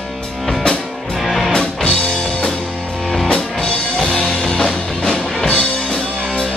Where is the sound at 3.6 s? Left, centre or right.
Left.